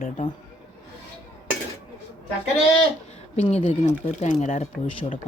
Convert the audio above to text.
കേട്ടോ. പിന്നെ ഇതിലേക്ക് നമുക്ക് തേങ്ങയുടെ അരപ്പ് ഒഴിച്ചു കൊടുക്കാം.